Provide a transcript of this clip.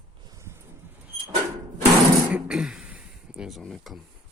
Nie zamykam.